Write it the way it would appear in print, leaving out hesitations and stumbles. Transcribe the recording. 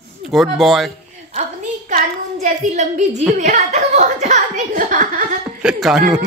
Good boy. अपनी कानून जैसी लंबी जीभ यहाँ तक पहुंचा देगा। कानून।